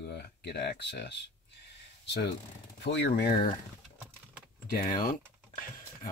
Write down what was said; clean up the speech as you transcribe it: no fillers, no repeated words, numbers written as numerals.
get access. So pull your mirror down.